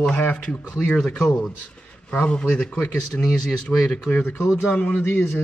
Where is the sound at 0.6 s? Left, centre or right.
Left.